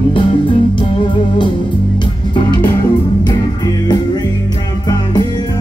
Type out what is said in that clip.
Every raindrop I hear.